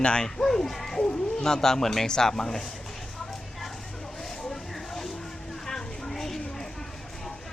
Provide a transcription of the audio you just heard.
นาย หน้าตาเหมือนแมงสาบมากเลย